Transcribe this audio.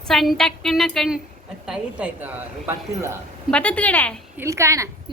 ಸಣ್ಣ ಕಣ್ಣ ಕಣ್. ಟೈಟ್ ಆಯ್ತಾ? ಬರ್ತಿಲ್ಲ. ಬತ್ತತ್ ಕಡೆ ಇಲ್ಲಿ ಕಾಣ.